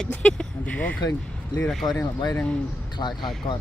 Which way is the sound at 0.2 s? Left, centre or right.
Centre.